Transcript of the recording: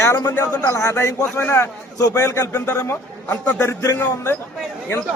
వేల మంది వెళ్తుంటే వాళ్ళ ఆదాయం కోసమైనా సదుపాయాలు కల్పిస్తారేమో. అంత దరిద్రంగా ఉంది. ఇంత.